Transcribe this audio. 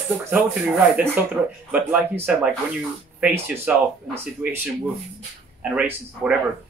Totally right. That's totally right. But like you said, like when you face yourself in a situation with and racist, whatever.